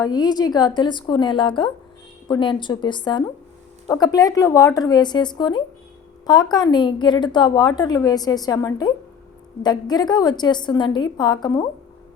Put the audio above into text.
ఈజీగా తెలుసుకునేలాగా ఇప్పుడు నేను చూపిస్తాను. ఒక ప్లేట్లో వాటర్ వేసేసుకొని పాకాన్ని గెరిటతో ఆ వాటర్లు వేసేసామంటే దగ్గరగా వచ్చేస్తుందండి పాకము.